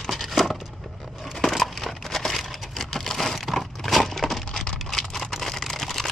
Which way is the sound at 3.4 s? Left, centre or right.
Centre.